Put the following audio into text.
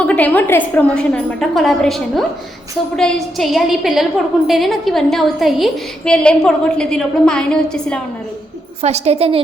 ఒకటేమో dress promotion అనమాట, కొలాబరేషను. So ఇప్పుడు అవి చెయ్యాలి, పిల్లలు పడుకుంటేనే నాకు ఇవన్నీ అవుతాయి. వీళ్ళు ఏం పడుకోవట్లేదు, ఈ లోపల మా ఆయన వచ్చేసి ఇలా ఉన్నారు. ఫస్ట్ అయితే నేను.